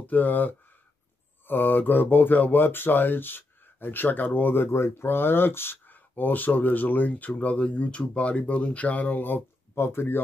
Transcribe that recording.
Go to both their websites and check out all their great products. Also, there's a link to another YouTube bodybuilding channel of Buffity.